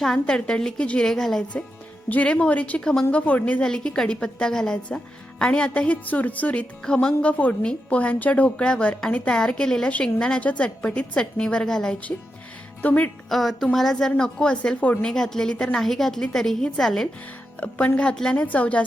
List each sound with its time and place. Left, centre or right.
0.0 s a woman's voice: centre
2.0 s speech: left
2.8 s a woman's voice: centre
3.1 s speech: left
3.6 s a woman's voice: centre; by 6.7 s left
6.8 s a woman's voice: centre
12.8 s a woman's voice: left
13.3 s a woman's voice: centre
14.2 s speech: centre
15.0 s a woman's voice: centre
17.6 s speech: left
18.3 s speech: left